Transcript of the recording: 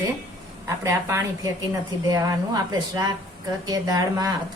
આપણે આ પાણી ફેંકી નથી દેવાનું. આપણે શાક કે દાળમાં.